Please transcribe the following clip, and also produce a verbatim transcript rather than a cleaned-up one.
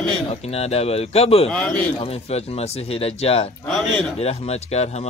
Wa qina adhabal qabr. Wa min fitnatil masihi dajjal. Birahmatika arhamar.